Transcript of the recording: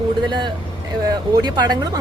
കൂടുതൽ ഓടിയ പടങ്ങളും.